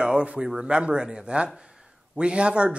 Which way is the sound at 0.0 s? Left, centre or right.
Right.